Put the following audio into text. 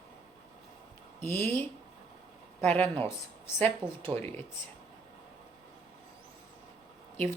І перенос. Все повторюється. І в